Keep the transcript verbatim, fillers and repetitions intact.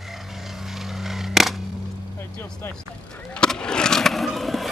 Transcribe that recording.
Hey, Jill, stay.